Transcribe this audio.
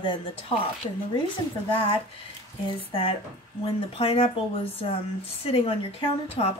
Than the top. And the reason for that is that when the pineapple was sitting on your countertop